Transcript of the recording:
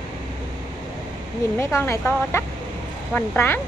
Nhìn mấy con này to chắc, hoành tráng.